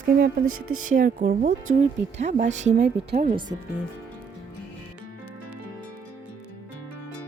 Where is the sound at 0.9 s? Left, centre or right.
Right.